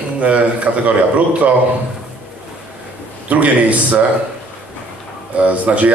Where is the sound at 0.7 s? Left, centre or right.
Right.